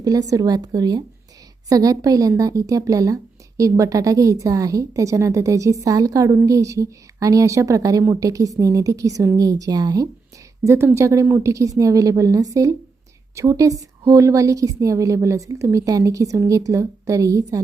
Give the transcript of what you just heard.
रेसिपीला सुरुवात करूया. सगळ्यात पहिल्यांदा इथे आपल्याला एक बटाटा घ्यायचा आहे. त्याच्यानंतर त्याची साल काढून घ्यायची आणि अशा प्रकारे मोठ्या खिसणीने ते खिसून घ्यायचे आहे. जर तुमच्याकडे मोठी खिसणी अवेलेबल नसेल, छोटे होलवाली खिसणी अवेलेबल असेल, तुम्ही त्याने खिसून घेतलं तरीही चालेल.